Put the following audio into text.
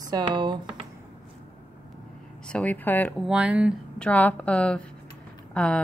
So we put one drop of